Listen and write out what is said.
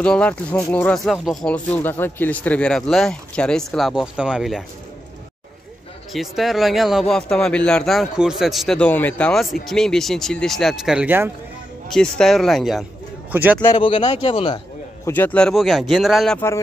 Dollar telefon qilaverasizlar, xudo xohlasa yo'lda qilib kelishtirib beradilar. Koreyskiy Labo avtomobili. Kesib tayyorlangan Labo avtomobillardan ko'rsatishda davom etamiz. 2005-yilda ishlab chiqarilgan, kesib tayyorlangan. Hujjatlari bo'lgan aka buni. Hujjatlari bo'lgan. Generalniy.